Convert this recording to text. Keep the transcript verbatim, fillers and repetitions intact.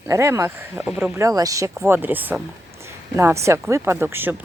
Ремах обробляла ще квадрісом на всяк випадок, щоб